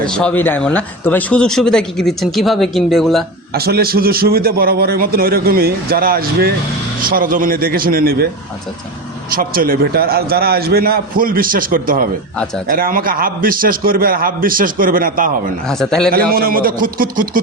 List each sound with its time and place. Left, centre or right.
0.1 s speech: centre
3.5 s a man's voice: right
9.3 s a man's voice: right
15.6 s speech: centre
16.3 s a man's voice: right